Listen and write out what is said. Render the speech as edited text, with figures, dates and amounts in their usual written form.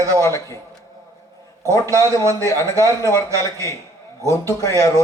పేదవాళ్ళకి, కోట్లాది మంది అణగారిన వర్గాలకి గొంతుకయ్య.